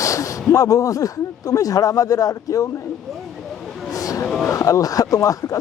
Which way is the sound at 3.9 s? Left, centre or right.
Left.